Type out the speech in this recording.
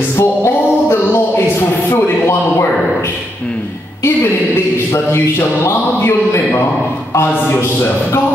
For all the law is fulfilled in one word, even in this, that you shall love your neighbor as yourself. God.